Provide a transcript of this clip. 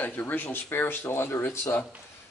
The original spare is still under its